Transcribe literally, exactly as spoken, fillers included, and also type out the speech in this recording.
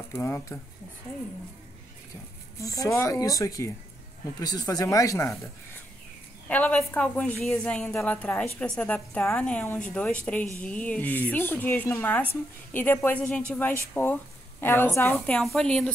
Planta. Isso aí, ó. Aqui, ó. Só isso aqui. Não preciso fazer mais nada. Ela vai ficar alguns dias ainda lá atrás pra se adaptar, né? Uns dois, três dias, Isso. cinco dias no máximo. E depois a gente vai expor elas ao tempo, ao tempo ali do